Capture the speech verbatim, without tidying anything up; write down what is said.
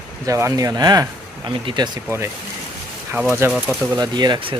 যাও, আর নিও না, হ্যাঁ, আমি দিতেছি পরে। খাওয়া যাওয়া কতগুলা দিয়ে রাখছে।